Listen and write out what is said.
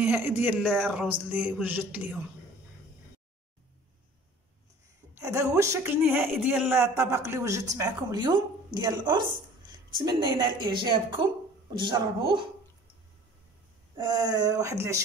النهائي ديال الروز اللي وجدت اليوم. هذا هو الشكل النهائي ديال الطبق اللي وجدت معكم اليوم ديال الأرز. نتمنى ينال إعجابكم وتجربوه. واحد العشاء.